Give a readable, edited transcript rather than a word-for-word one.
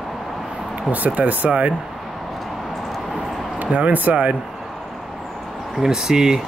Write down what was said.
We'll set that aside. Now inside, you're going to see